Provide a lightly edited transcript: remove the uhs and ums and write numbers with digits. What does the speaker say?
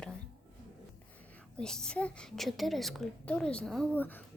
Ось це чотири скульптури знову.